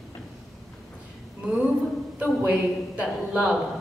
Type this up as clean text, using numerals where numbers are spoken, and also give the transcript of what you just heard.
Move the way that love